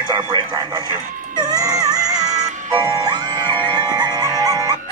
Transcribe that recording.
It's our break time, don't you?